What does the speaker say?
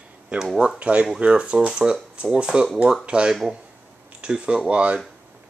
You have a work table here, a 4 foot work table, 2 foot wide.